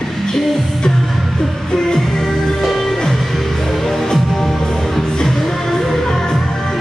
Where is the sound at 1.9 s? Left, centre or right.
Centre.